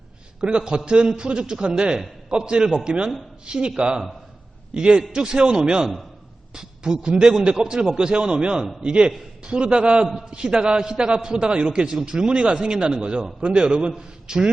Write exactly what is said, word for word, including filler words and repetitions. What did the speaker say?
그러니까 겉은 푸르죽죽한데 껍질을 벗기면 희니까 이게 쭉 세워놓으면 군데군데 껍질을 벗겨 세워놓으면 이게 푸르다가 희다가 희다가 푸르다가 이렇게 지금 줄무늬가 생긴다는 거죠. 그런데 여러분, 줄